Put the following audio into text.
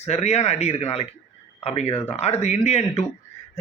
சரியான அடி இருக்குது நாளைக்கு அப்படிங்கிறது தான். அடுத்து இந்தியன் 2.